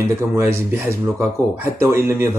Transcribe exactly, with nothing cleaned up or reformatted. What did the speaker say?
عندك مهاجم بحجم لوكاكو حتى وإن لم يظهر.